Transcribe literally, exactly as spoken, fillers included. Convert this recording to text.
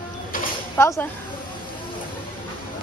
Pausa.